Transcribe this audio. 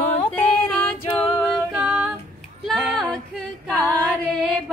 तेरा झुमका लाख का रे।